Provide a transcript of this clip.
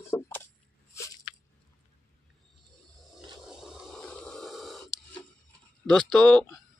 दोस्तों,